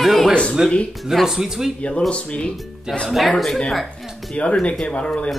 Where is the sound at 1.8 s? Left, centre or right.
Left.